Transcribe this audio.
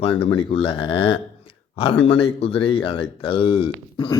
12 மணிக்குள்ள அரண்மனை குதிரை அழைத்தல்.